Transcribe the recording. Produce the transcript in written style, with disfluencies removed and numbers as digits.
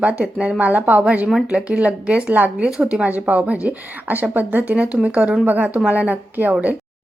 येत नाही. मला पावभाजी म्हटलं की लगेच लागलीच होती माझी पावभाजी. अशा पद्धतीने तुम्ही करून बघा, तुम्हाला नक्की आवडेल.